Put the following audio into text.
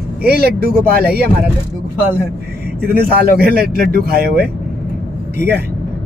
ये लड्डू गोपाल है, ये हमारा लड्डू गोपाल है। इतने साल हो गए लड्डू खाए हुए, ठीक है।